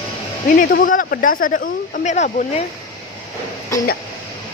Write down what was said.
Ini tubuh galak pedas ada, ambek lah bonnya. Indak.